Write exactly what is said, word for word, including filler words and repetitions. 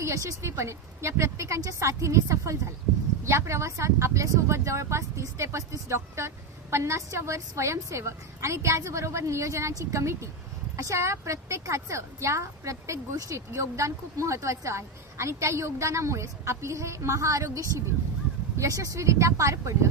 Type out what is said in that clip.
यशस्वीपणे या प्रत्येकांच्या साथीने सफल झाला. या प्रवासात आपल्यासोबत जवळपास तीस ते पस्तीस डॉक्टर, पन्नासच्या वर स्वयंसेवक आणि त्याचबरोबर नियोजनाची कमिटी, अशा प्रत्येकाचं या प्रत्येक गोष्टीत योगदान खूप महत्त्वाचं आहे आणि त्या योगदानामुळेच आपली हे महाआरोग्य शिबिर यशस्वीरित्या पार पडलं.